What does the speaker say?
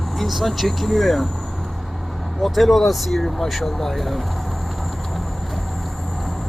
İnsan çekiniyor yani. Otel odası gibi maşallah ya.